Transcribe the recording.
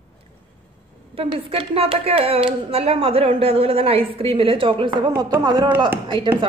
ഇപ്പം ബിസ്ക്കറ്റിനകത്തൊക്കെ നല്ല മധുരമുണ്ട്. അതുപോലെ തന്നെ ഐസ്ക്രീമിൽ, ചോക്ലേറ്റ്സ്, അപ്പോൾ മൊത്തം മധുരമുള്ള ഐറ്റംസാണ്.